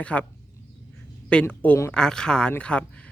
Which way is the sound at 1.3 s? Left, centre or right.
Centre.